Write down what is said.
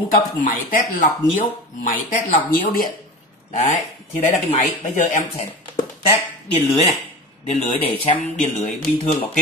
Cung cấp máy test lọc nhiễu, máy test lọc nhiễu điện. Đấy, thì đấy là cái máy. Bây giờ em sẽ test điện lưới này, điện lưới để xem điện lưới bình thường nó kêu.